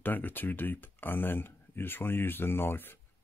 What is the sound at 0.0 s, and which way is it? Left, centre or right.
Speech, left.